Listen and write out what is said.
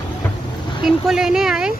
इनको लेने आए।